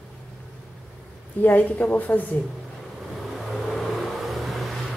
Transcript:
E aí, o que que eu vou fazer?